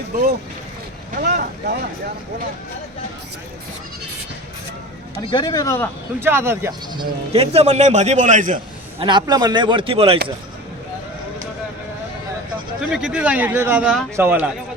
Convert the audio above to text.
भाऊ. आणि गरीब आहे दादा, तुमच्या हातात घ्या. त्यांचं म्हणणं आहे मध्ये बोलायचं आणि आपलं म्हणणं आहे वरती बोलायचं. तुम्ही किती सांगितले दादा? 1.25 लाख.